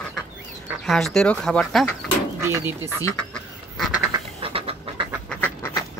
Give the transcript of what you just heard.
হাঁসদেরও খাবারটা দিয়ে দিতেছি।